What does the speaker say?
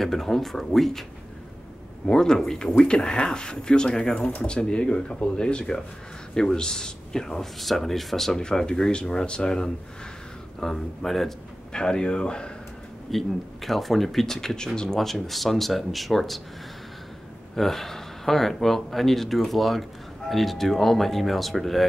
I've been home for a week. More than a week, a week and a half. It feels like I got home from San Diego a couple of days ago. It was, you know, 70, 75 degrees, and we're outside on my dad's patio, eating California pizza kitchens and watching the sunset in shorts. All right, well, I need to do a vlog. I need to do all my emails for today.